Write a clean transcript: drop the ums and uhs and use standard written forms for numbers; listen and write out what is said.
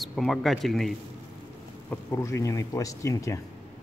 Вспомогательной подпружиненной пластинки.